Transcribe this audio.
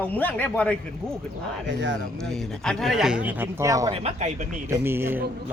เมืองได้บ่ได้ขึ้นผู้ขึ้นผาเด้ นี่นะครับ อันถ้าอยาก FC นะครับก็ กินแก้วบ่ได้มาไก่บันนี้เด้ จะมี